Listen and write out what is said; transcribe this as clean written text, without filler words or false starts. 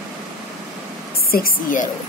6 year old.